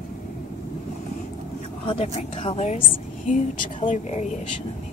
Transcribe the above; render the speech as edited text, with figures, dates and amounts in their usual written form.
All different colors, huge color variation in these.